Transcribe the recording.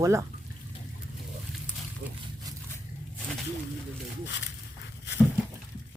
Wala.